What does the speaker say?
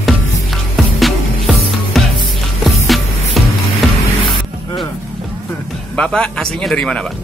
Bapak aslinya dari mana, Pak?